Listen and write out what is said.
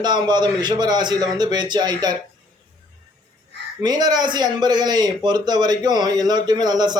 2ஆம் பாதம் ரிஷபராசியில் வந்து பயிற்சி ஆகிட்டார். மீனராசி அன்பர்களை பொறுத்த வரைக்கும் எல்லாருக்குமே நல்ல.